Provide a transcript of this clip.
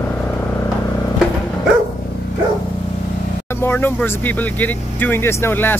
More numbers of people doing this now the last